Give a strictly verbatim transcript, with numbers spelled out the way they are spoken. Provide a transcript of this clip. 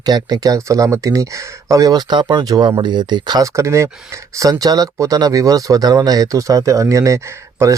ક્યાંક ને ક્યાંક સલામતીની અવ્યવસ્થા પણ જોવા મળી હતી. ખાસ કરીને સંચાલક પોતાના વ્યુઅર્સ વધારવાના હેતુ સાથે અન્યને પરેશાન.